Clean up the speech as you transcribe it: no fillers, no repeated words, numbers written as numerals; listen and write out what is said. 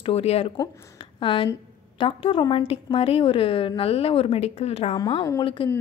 ஸ்டோரியாக இருக்கும். Doctor romantic மாதிரி ஒரு நல்ல ஒரு மெடிக்கல் ட்ராமா உங்களுக்கு.